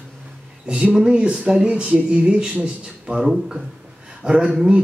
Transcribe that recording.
Земные столетия и вечность порука, родни.